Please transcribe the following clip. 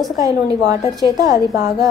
దోసకాయలోని water చేత అది బాగా